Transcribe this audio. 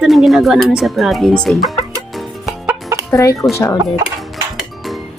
Ito nang ginagawa namin sa province eh. Try ko siya ulit.